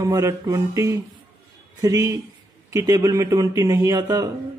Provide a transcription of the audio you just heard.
हमारा 20, 3 की टेबल में 20 नहीं आता।